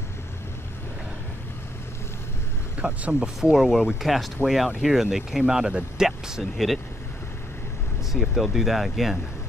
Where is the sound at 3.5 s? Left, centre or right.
Centre.